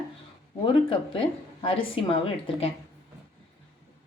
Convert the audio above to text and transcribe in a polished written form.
ஒரு கப்பு அரிசி மாவு எடுத்திருக்கேன்.